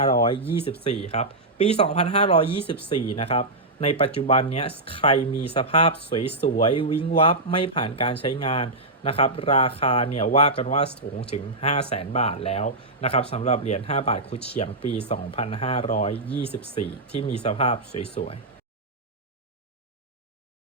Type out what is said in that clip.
2524 ครับ ปี 2524 นะครับ ในปัจจุบันเนี้ยใครมีสภาพสวยๆ วิ้งวับไม่ผ่านการใช้งานนะครับ ราคาเนี่ยว่ากันว่าสูงถึง 500,000 บาทแล้วนะครับสำหรับเหรียญ 5 บาทคุดเฉียงปี 2524 ที่มีสภาพสวยๆ